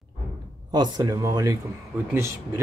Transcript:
Ассалаумағалейкум. Өтініш.